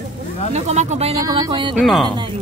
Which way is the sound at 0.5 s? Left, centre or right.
Right.